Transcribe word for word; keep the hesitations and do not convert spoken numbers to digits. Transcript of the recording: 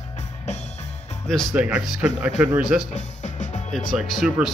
This thing, I just couldn't, I couldn't resist it. It's like super.